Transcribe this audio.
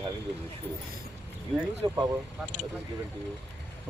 Having those issues, you use your power that is given to you.